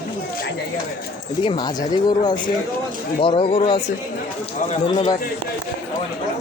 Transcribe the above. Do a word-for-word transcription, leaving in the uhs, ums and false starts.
এদিকে মাঝারি গরু আছে, বড় গরু আছে। ধন্যবাদ।